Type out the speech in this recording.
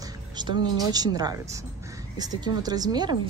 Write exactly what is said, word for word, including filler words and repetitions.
Что мне не очень нравится. И с таким вот размером.